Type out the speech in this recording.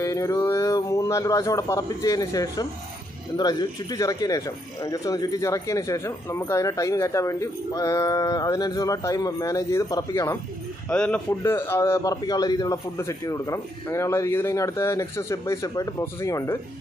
ഇനി ഒരു 3-4 പ്രാവശ്യം കൂടെ പറപ്പിച്ചതിന് ശേഷം എന്താ പറയുക, ചുറ്റി ചിറക്കിയതിന് ശേഷം, ജസ്റ്റ് ഒന്ന് ചുറ്റി ചിറക്കിയതിന് ശേഷം നമുക്ക് അതിനെ ടൈം കയറ്റാൻ വേണ്ടി അതിനനുസരിച്ചുള്ള ടൈം മാനേജ് ചെയ്ത് പറപ്പിക്കണം. അത് തന്നെ ഫുഡ് പറപ്പിക്കാനുള്ള രീതിയിലുള്ള ഫുഡ് സെറ്റ് ചെയ്ത് കൊടുക്കണം. അങ്ങനെയുള്ള രീതിയിൽ ഇനി അടുത്ത next step by സ്റ്റെപ്പായിട്ട് പ്രോസസ്സിംഗ് ഉണ്ട്.